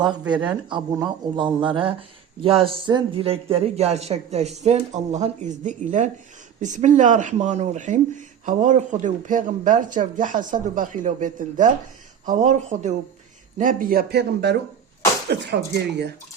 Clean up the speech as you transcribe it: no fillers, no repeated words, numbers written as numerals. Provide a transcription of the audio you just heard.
Veren abone olanlara gelsin, dilekleri gerçekleşsin Allah'ın izni ile. Bismillahirrahmanirrahim. Havar Xuda و peygamber çevge hased و بخیل و betinde. Havar Xuda و Nebiye peygamber ithab.